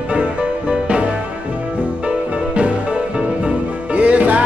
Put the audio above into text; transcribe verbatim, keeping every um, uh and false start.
Yes, I.